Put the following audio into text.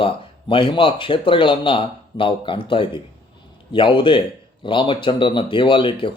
ಮಹಿಮಾ ಕ್ಷೇತ್ರಗಳನ್ನು ನಾವು ಕಾಣ್ತಾ ಇದ್ದೀವಿ. ಯಾವುದೇ ರಾಮಚಂದ್ರನ ದೇವಾಲಯಕ್ಕೆ.